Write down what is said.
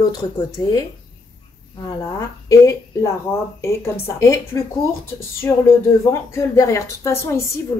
L'autre côté, voilà, et la robe est comme ça. Et plus courte sur le devant que le derrière. De toute façon, ici, vous le